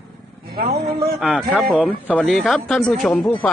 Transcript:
ครับผม สวัสดีครับท่านผู้ชมผู้ฟัง